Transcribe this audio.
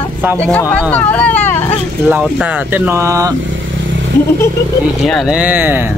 Sao mua? Lão ta tên nó. Hiện nè.